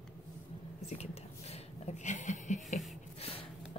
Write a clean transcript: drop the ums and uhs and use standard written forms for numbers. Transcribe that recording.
As you can tell. Okay.